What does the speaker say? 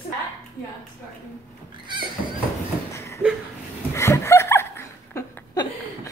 Yeah, starting.